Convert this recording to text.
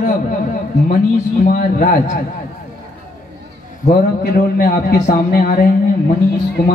मनीष कुमार राज गौरव के रोल में आपके सामने आ रहे हैं मनीष कुमार।